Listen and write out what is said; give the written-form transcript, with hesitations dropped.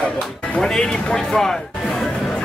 180.5.